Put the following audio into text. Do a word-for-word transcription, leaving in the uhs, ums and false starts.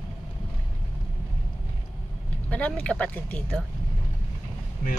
Maraming kapatid dito.